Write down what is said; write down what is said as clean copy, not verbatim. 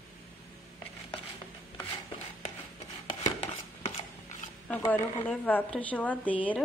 Agora eu vou levar pra geladeira.